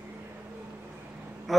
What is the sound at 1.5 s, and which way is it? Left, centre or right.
Quack, centre.